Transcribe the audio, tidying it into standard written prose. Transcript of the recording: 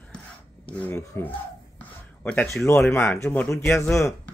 Ua cas tsis luag li mas, ntsej muag dub nciab xwb.